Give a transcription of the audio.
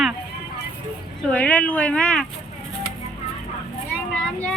สวยและรวยมาก แย่งน้ำแย่